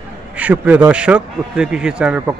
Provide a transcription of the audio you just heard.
সুপ্রিয় দর্শক, উত্তর কৃষি চ্যানেলের পক্ষ।